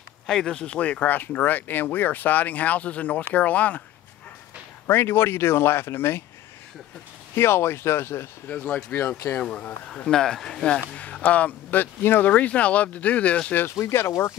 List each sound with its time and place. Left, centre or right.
0.3 s speech: centre; by 3.8 s left
4.8 s speech: left
7.3 s speech: left
8.5 s speech: left
9.9 s speech: centre
10.8 s speech: left
11.8 s speech: left
13.7 s speech: left